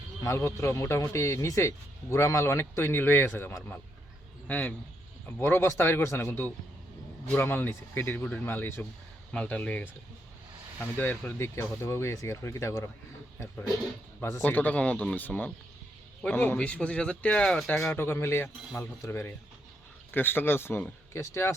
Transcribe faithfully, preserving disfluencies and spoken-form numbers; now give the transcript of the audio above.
মালপত্র মোটামুটি নিচে গুড়া মাল অনেক তো ইনি লয়ে গেছে আমার মাল। হ্যাঁ, বড় বস্তা বের করছে না, কিন্তু গুড়া মাল নিচে, পেটির পুটির মাল, এইসব মালটা লয়ে গেছে। আমি তো এরপরে দেখে হতভাগ হয়ে গেছি। এরপরে কিতা করম, এরপরে বাজার। কত টাকা মতন নিচ্ছে মাল? ওই তো বিশ পঁচিশ হাজার টাকা টাকা টাকা মিলিয়ে মালপত্র বেরিয়ে। ক্যাশ টাকা আছে মানে? ক্যাশটা।